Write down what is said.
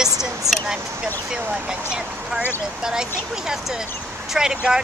Distance, and I'm going to feel like I can't be part of it. But I think we have to try to guard.